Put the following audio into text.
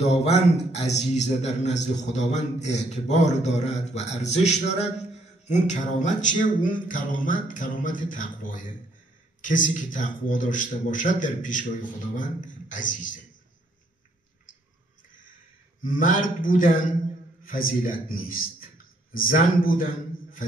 خداوند عزیزه، در نزد خداوند اعتبار دارد و ارزش دارد. اون کرامت چیه؟ اون کرامت، کرامت تقوایه. کسی که تقوا داشته باشد در پیشگاه خداوند عزیزه. مرد بودن فضیلت نیست، زن بودن.